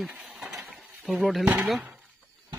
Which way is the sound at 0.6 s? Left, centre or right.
Centre.